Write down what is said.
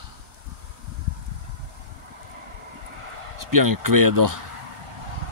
Spjänkved och.